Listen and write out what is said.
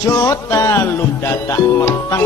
Telu dadak meteng.